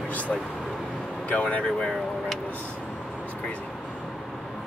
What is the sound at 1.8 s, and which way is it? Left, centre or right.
Speech, centre.